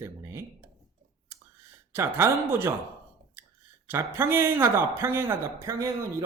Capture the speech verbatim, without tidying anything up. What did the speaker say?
때문에. 자, 다음 보죠. 자, 평행하다, 평행하다. 평행은 이런.